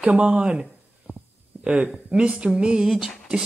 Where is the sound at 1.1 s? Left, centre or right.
Right.